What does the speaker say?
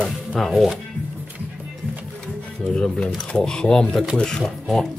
А, о. Уже, блин, хлам такой, что... О.